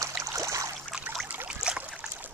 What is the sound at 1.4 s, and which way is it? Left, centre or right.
Boat, centre.